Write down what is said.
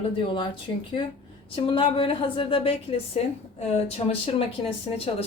Diyorlar çünkü. Şimdi bunlar böyle hazırda beklesin. Çamaşır makinesini çalıştıracağım.